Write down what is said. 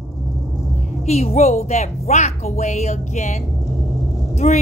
He rolled that rock away again. 3.